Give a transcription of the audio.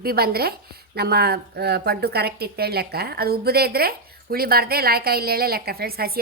ಉಬ್ಬಿ ಬಂದರೆ ನಮ್ಮ ಪಡ್ಡು ಕರೆಕ್ಟ್ ಇತ್ತೇಳಿ ಲೆಕ್ಕ. ಅದು ಉಬ್ಬದೇ ಇದ್ದರೆ ಹುಳಿ ಬಾರ್ದೆ ಲಾಯ್ಕ ಇಲ್ಲೇಳೆ ಲೆಕ್ಕ ಫ್ರೆಂಡ್ಸ್. ಹಸಿ.